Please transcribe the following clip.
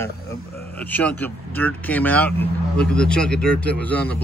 A chunk of dirt came out, and look at the chunk of dirt that was on the